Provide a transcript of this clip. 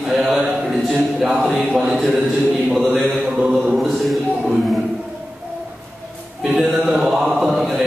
അയാളെ പിടിച്ച് രാത്രി വലിച്ചിഴച്ച് ഈ മൃതദേഹം കൊണ്ടുവന്ന് റോഡ് സൈഡിൽ കൊണ്ടുപോയി. പിറ്റേന്നത്തെ വാർത്ത ഇങ്ങനെ.